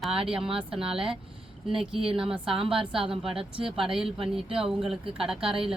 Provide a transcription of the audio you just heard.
ஆடி அமாவாசைனால இன்னைக்கு நம்ம சாம்பார் சாதம் படைச்சு படையல் பண்ணிட்டு அவங்களுக்கு கடற்கரையில்.